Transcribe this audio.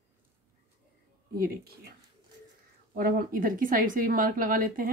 ये देखिए, और अब हम इधर की साइड से भी मार्क लगा लेते हैं।